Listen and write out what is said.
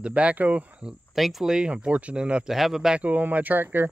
The backhoe, thankfully, I'm fortunate enough to have a backhoe on my tractor.